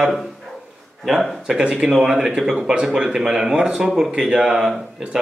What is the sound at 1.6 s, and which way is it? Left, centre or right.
Speech, centre.